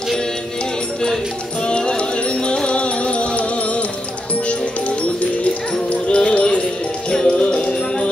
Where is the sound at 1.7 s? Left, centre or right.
Left.